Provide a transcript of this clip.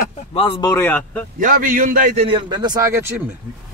Bas boruya. Ya bir Hyundai deneyelim. Ben de sağa geçeyim mi?